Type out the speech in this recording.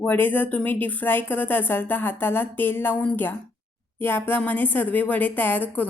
वडे जर तुम्ही डीप फ्राय करत असाल तर हाताला तेल लावून घ्या. याप्रमाणे सर्व वडे तयार करून.